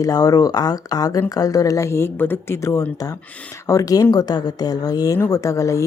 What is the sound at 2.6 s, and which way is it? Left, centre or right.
A woman's voice, left.